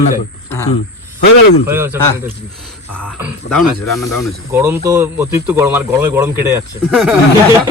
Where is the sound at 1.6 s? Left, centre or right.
Centre.